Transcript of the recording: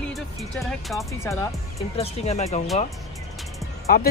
ये जो फीचर है काफ़ी ज़्यादा इंटरेस्टिंग है मैं कहूँगा। आप।